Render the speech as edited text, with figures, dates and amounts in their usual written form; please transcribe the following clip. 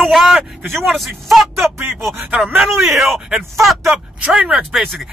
Why? Because you want to see fucked up people that are mentally ill and fucked up train wrecks, basically.